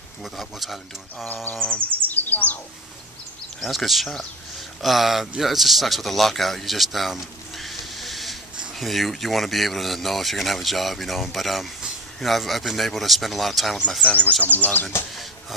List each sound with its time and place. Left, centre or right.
0.2 s speech: centre
1.2 s speech: left
1.8 s bird: right
2.0 s bird: left
3.6 s speech: centre
14.5 s speech: left